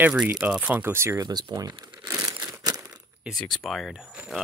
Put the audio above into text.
Every Funko cereal at this point is expired.